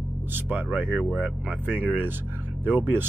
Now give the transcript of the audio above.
spot right here where my finger is, there will be a